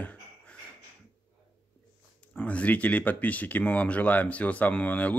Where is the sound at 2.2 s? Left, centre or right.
Centre.